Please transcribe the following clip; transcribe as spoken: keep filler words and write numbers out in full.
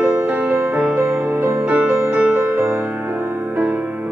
(no speech)